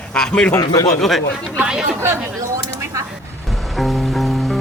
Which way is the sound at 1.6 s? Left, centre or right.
Centre.